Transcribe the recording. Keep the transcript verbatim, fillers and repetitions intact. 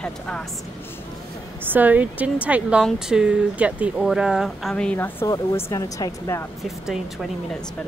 Had to ask. So it didn't take long to get the order. I mean, I thought it was gonna take about fifteen, twenty minutes, but